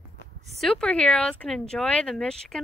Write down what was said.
Superheroes can enjoy the Michigan